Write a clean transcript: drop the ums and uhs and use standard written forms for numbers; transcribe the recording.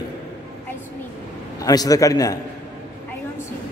I swim. আমি সাঁতার কাটি না। I don't swim.